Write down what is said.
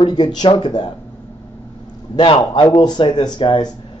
Pretty good chunk of that. Now, I will say this, guys.